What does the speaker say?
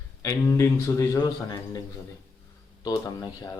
Ending સુધી જોશો ને, એન્ડિંગ સુધી, તો તમને ખ્યાલ.